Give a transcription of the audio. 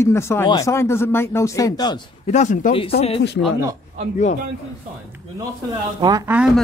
The sign. Why? The sign doesn't make no sense. It does. It doesn't. Don't push me like that. I'm going to the sign. You're not allowed. I am.